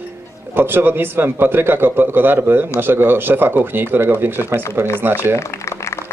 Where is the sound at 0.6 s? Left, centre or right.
Right.